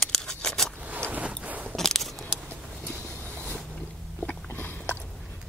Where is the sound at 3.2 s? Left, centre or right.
Right.